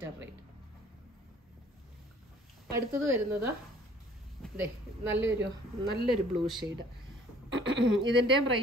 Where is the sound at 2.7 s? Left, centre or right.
Centre.